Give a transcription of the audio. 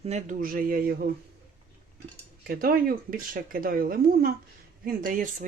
Не дуже я його кидаю, більше кидаю лимона, він дає.